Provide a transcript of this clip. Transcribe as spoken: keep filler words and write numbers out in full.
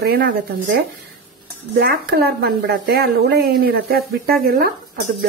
ಏನಾಗತ್ತಂದ್ರೆ black colour ಬಂದ್ಬಿಡತ್ತೆ. ಆ ಲೋಳೆ ಏನಿರತ್ತೆ ಅದು ಬಿಟ್ಟಾಗೆಲ್ಲ ಅದು.